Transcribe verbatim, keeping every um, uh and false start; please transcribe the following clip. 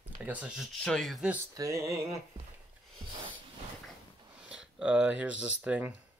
I guess I should show you this thing. Uh, here's this thing.